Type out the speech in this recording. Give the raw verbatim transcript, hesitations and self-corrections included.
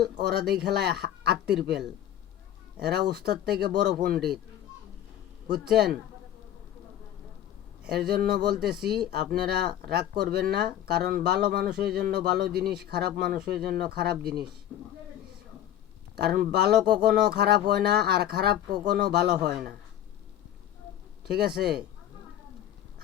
ওরা দেখে খেলায় আত্মীর পেল। এরা উস্তাদ থেকে বড় পণ্ডিত, বুঝছেন? এর জন্য বলতেছি আপনারা রাগ করবেন না, কারণ ভালো মানুষের জন্য ভালো জিনিস, খারাপ মানুষের জন্য খারাপ জিনিস। কারণ ভালো কখনো খারাপ হয় না, আর খারাপ কখনো ভালো হয় না, ঠিক আছে?